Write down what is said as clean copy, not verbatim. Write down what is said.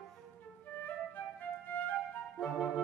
(no speech)